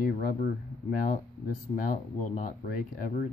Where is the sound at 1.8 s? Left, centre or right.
Left.